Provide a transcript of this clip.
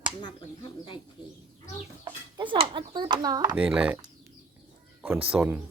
นัดวันห้ามได้ที ก็สองอันตึ๊ดเนาะ นี่แหละ คนซน